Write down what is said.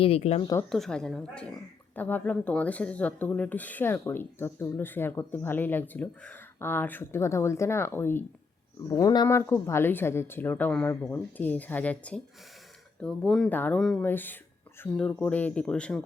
দেখলাম তত্ত্ব সাজানো হচ্ছে। তা ভাবলাম তোমাদের সাথে তত্ত্বগুলো একটু শেয়ার করি। তত্ত্বগুলো শেয়ার করতে ভালোই লাগছিলো। আর সত্যি কথা বলতে না, ওই বোন আমার খুব ভালোই সাজাচ্ছিলো, ওটাও আমার বোন যে সাজাচ্ছে। তো বোন দারুণ বেশ সুন্দর করে ডেকোরেশন।